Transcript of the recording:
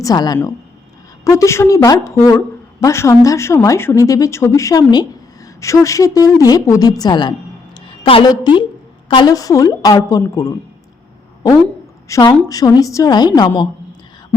চালানো। প্রতি শনিবার ভোর বা সন্ধ্যার সময় শনিদেবের ছবির সামনে সর্ষে তেল দিয়ে প্রদীপ জ্বালান। কালো তিল, কালো ফুল অর্পণ করুন। ওম সং শনিশ্চরায় নমঃ।